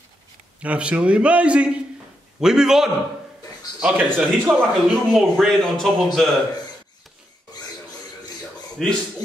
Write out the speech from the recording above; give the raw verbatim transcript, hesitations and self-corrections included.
Absolutely amazing. We move on. Okay, so he's got like a little more red on top of the this.